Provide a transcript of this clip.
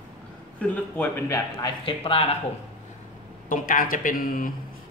ขึ้นลูกกลวยเป็นแบบลาย Kevlar นะครับผม ตรงกลางจะเป็น